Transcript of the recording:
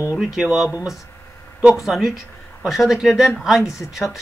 Doğru cevabımız. 93. Aşağıdakilerden hangisi çatışma